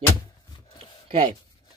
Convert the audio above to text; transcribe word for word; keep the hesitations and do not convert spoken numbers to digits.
Yep. Okay.